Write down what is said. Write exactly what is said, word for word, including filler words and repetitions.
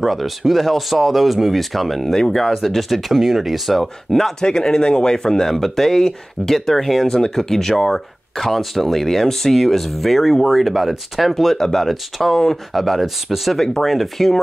Brothers. Who the hell saw those movies coming? They were guys that just did Community, so not taking anything away from them, but they get their hands in the cookie jar constantly. The M C U is very worried about its template, about its tone, about its specific brand of humor.